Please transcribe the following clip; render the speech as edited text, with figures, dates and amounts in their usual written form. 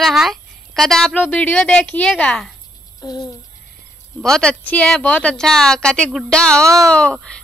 रहा है। कहता आप लोग वीडियो देखिएगा, बहुत अच्छी है, बहुत अच्छा। कहते गुड्डा हो।